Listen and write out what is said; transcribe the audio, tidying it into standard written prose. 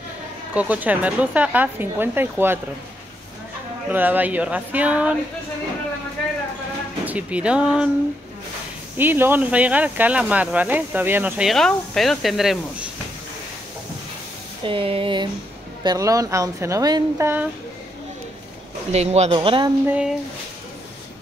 Cococha de merluza a 54. Rodaballo ración. Chipirón. Y luego nos va a llegar calamar, ¿vale? Todavía no se ha llegado, pero tendremos. Perlón a 11,90. Lenguado grande.